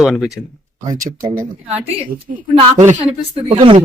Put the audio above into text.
అనిపించింది. ఆయన చెప్తాను కదా. అంటే ఇప్పుడు నాకు అనిపిస్తుంది.